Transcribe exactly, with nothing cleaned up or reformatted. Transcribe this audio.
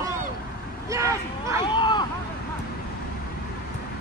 Yes!